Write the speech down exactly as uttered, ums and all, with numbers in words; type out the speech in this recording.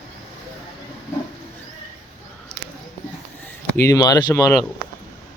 ఇది మహారాష్ట్ర మాల.